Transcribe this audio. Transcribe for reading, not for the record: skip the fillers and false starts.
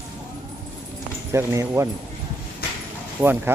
เชือกนี้อ้วน อ้วนครับ